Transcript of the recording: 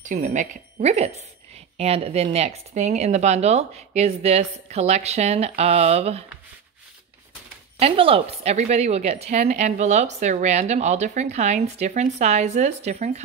to mimic rivets. And the next thing in the bundle is this collection of envelopes. Everybody will get 10 envelopes. They're random, all different kinds, different sizes, different